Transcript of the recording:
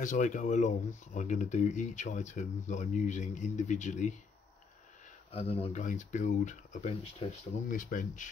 As I go along, I'm going to do each item that I'm using individually, and then I'm going to build a bench test along this bench.